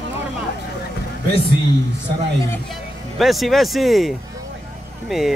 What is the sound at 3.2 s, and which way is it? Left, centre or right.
Speech, centre.